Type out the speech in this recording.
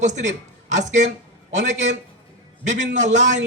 উপস্থিতি, আজকে অনেকে বিভিন্ন লাইন।